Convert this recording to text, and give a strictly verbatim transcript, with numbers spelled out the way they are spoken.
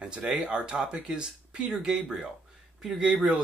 And today our topic is Peter Gabriel. Peter Gabriel.